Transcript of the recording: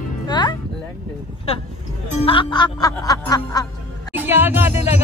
हाँ? क्या खाने लगा?